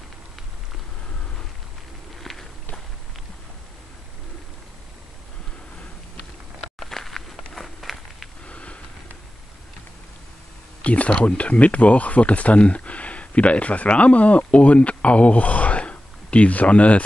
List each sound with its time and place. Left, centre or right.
2.3 s walk: centre
6.9 s walk: centre
8.5 s sniff: left
10.8 s a sound: left
11.1 s speech: left